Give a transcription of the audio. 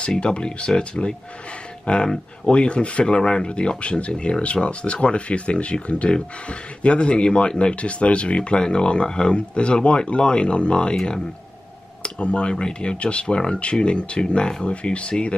CW certainly. Or you can fiddle around with the options in here as well. So there's quite a few things you can do. The other thing you might notice, those of you playing along at home, there's a white line on my radio just where I'm tuning to now. If you see,